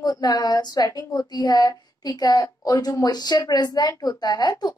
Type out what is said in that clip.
Sweating होती है, ठीक है, और जो मॉइस्चर प्रेजेंट होता है तो।